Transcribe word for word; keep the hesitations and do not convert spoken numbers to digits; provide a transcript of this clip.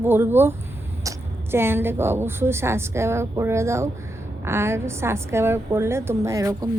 বলবো চ্যানেলটাকে অবশ্যই সাবস্ক্রাইবার করে দাও, আর সাবস্ক্রাইবার করলে তোমরা এরকম।